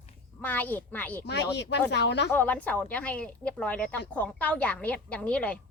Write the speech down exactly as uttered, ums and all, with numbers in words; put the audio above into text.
มาอีกมาอีก มาอีกวันเสาร์เนาะ เออวันเสาร์จะให้เรียบร้อยเลยแต่ของเก้าอย่างนี้อย่างนี้เลย